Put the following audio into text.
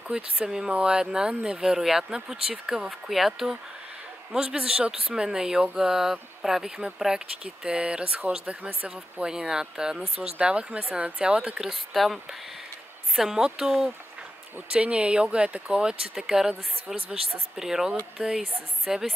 Които съм имала една невероятна почивка, в която, може би защото сме на йога, правихме практиките, разхождахме се в планината, наслаждавахме се на цялата красота. Самото учение йога е такова, че те кара да се свързваш с природата и с себе.